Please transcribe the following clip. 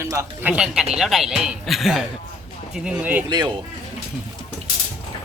มันบอกถ้าแข่งกันนี่แล้วได้เลย ที่หนึ่งเลย ปลูกเร็ว